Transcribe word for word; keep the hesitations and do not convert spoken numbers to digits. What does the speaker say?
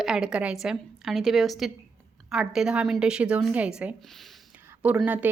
Add करायचं आहे आणि ते व्यवस्थित आठ ते दहा मिनटं शिजवून घ्यायचं आहे पूर्ण ते.